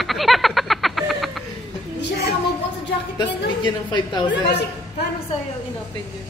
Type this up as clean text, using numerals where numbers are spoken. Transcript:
Hindi siya makamove on sa jacket niya, no? Tapos bigyan ng 5,000. Paano sa'yo inopen yun?